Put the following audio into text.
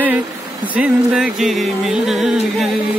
जिंदगी मिल गई।